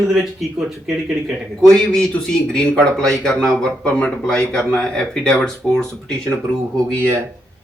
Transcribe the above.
دے وچ کی کجھ، کیہڑی کیہڑی کیٹیگری؟ کوئی وی تسیں green card apply کرنا، work permit apply کرنا، affidavit supports, petition approve ہو گئی ہے۔